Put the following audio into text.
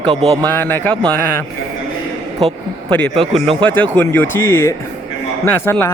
ก็บอกมานะครับมา พบพระเดชพระคุณหลวงพ่อเจ้าคุณอยู่ที่ หน้าศาลา